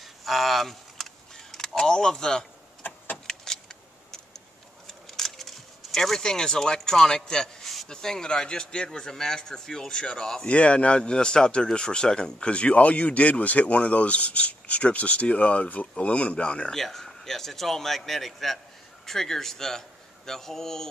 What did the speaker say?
All of the everything is electronic. The thing that I just did was a master fuel shutoff. Yeah, now stop there just for a second, because all you did was hit one of those strips of steel, aluminum down there. Yes, yes, it's all magnetic. That triggers the whole.